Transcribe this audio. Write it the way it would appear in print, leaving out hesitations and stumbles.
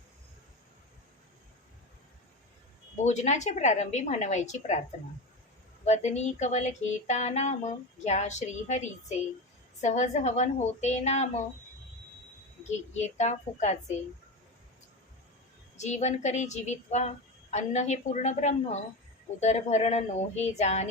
भोजनाच्या प्रारंभी म्हणावयाची प्रार्थना. वदनी कवल घेता नाम घ्या श्रीहरीचे, सहज हवन होते नाम येता फुकाचे. जीवन करी जीवित्वा अन्न हे पूर्ण ब्रह्म, उदरभरण नोहे जाणे.